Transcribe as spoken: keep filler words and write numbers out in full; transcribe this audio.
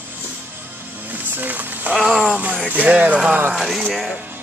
Oh my He had him, huh? God, yeah.